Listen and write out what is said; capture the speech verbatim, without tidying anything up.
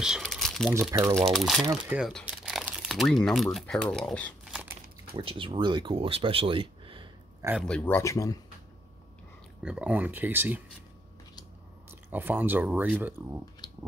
One's a parallel. We have hit three numbered parallels, which is really cool, especially Adley Rutschman. We have Owen Caissie, Alfonso Rivas.